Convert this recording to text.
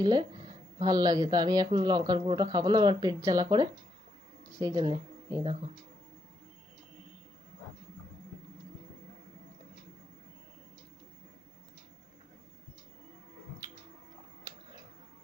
দিলে ভালো লাগে। তা আমি এখন লঙ্কার গুঁড়োটা খাবো না, আমার পেট জ্বালা করে, সেই জন্যে। এই দেখো।